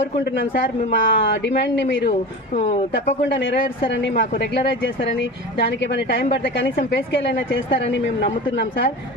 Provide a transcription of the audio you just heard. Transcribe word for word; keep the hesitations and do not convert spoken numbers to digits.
కోరుకుంటున్నాం సార్. మా డిమాండ్ని మీరు తప్పకుండా నెరవేరుస్తారని, మాకు రెగ్యులరైజ్ చేస్తారని, దానికి ఏమైనా టైం పడితే కనీసం పే స్కేల్ అయినా చేస్తారని మేము నమ్ముతున్నాం సార్.